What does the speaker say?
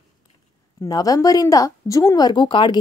ನವೆಂಬರಿಂದ ಜೂನ್ವರೆಗೂ ಕಾಡ್ಗಿಚ್ಚು.